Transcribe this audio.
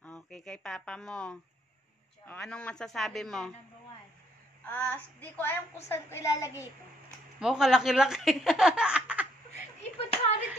Okay, kay papa mo. O, anong masasabi mo? Number one. Ah, di ko alam kung saan ko ilalagay ito. Mo, kalaki-laki. Ipa-charity.